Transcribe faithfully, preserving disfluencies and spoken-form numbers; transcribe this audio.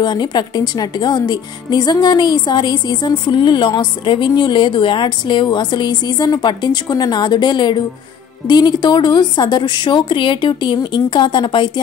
అని ప్రకటించినట్టుగా ఉంది. నిజంగానే ఈసారి season full loss, revenue లేదు, యాడ్స్ లేవు, అసలు ఈ సీజన్ను పట్టించుకున్న నాదుడే లేడు. దీనికి తోడు సదరు show creative team ఇంకా తన పైత్య.